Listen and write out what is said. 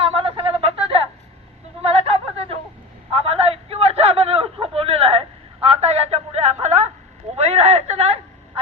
आम्हाला सगळ्यांना मतं द्या. तुम्हाला का मतं देऊ? आम्हाला इतकी वर्ष आम्हाला सोपवलेलं आहे. आता याच्या पुढे आम्हाला उभंही राहायचं नाही.